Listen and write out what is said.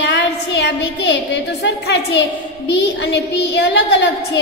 R છે, આ બે કે તો એ તો સરખા છે. બી અને પી એ અલગ અલગ છે.